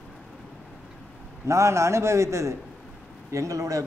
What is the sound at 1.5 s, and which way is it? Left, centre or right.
A man's voice, right.